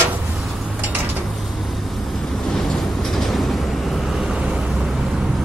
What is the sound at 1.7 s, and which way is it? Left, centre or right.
Train, centre.